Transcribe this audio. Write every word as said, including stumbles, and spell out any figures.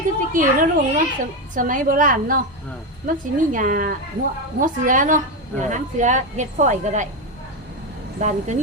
คือแตะกี้เนาะลุงเนาะสมสมัยโบราณเนาะ อ่า มันสิมีหญ้าหัวหัวเสือเนาะหญ้าหางเสือเฮ็ดฝอยก็ได้ บ้านก็